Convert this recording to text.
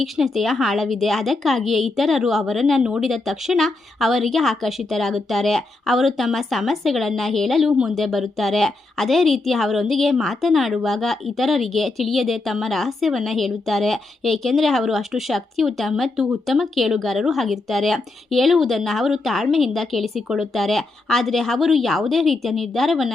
ತೀಕ್ಷ್ಣತೆಯ ಆಳವಿದೆ. ಅದಕ್ಕಾಗಿಯೇ ಇತರರು ಅವರನ್ನು ನೋಡಿದ ತಕ್ಷಣ ಅವರಿಗೆ ಆಕರ್ಷಿತರಾಗುತ್ತಾರೆ. ಅವರು ತಮ್ಮ ಸಮಸ್ಯೆಗಳನ್ನು ಹೇಳಲು ಮುಂದೆ ಬರುತ್ತಾರೆ. ಅದೇ ರೀತಿ ಅವರೊಂದಿಗೆ ಮಾತನಾಡುವಾಗ ಇತರರಿಗೆ ತಿಳಿಯದೆ ತಮ್ಮ ರಹಸ್ಯವನ್ನು ಹೇಳುತ್ತಾರೆ. ಏಕೆಂದರೆ ಅವರು ಅಷ್ಟು ಶಕ್ತಿಯುತ ಮತ್ತು ಉತ್ತಮ ಕೇಳುಗಾರರು ಆಗಿರ್ತಾರೆ. ಹೇಳುವುದನ್ನು ಅವರು ತಾಳ್ಮೆಯಿಂದ ಕೇಳಿಸಿಕೊಳ್ಳುತ್ತಾರೆ. ಆದರೆ ಅವರು ಯಾವುದೇ ರೀತಿಯ ನಿರ್ಧಾರವನ್ನು.